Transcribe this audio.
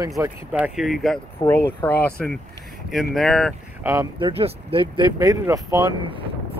Things like back here, you got the Corolla Cross in there. They've made it a fun